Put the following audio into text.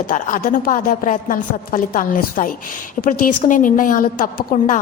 అదనపు ఆదాయ ప్రయత్నాలు సత్ఫలితాలను ఇస్తాయి. ఇప్పుడు తీసుకునే నిర్ణయాలు తప్పకుండా.